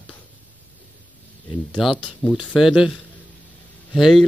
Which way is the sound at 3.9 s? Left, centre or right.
Centre.